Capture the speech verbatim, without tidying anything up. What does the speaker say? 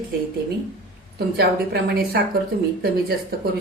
घेतले इथे मी. तुमच्या आवडीप्रमाणे साखर तुम्ही कमी जास्त करू.